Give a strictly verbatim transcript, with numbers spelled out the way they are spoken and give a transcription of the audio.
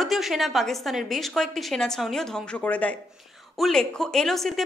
ভারতীয় সেনা পাকিস্তানের বেশ কয়েকটি সেনা ছাউনিও ধ্বংস করে দেয়। উল্লেখ্য, এলওসিতে।